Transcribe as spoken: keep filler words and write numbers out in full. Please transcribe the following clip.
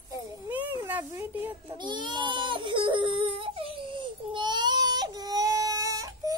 मेघ ना वीडियो तो। मेघ। मेघ।